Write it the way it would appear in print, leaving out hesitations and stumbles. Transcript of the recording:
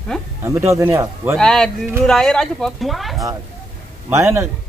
An bï tɔ̈ thïn ya. Wɛ̈t. Rur aye rac puɔth. Ma yen.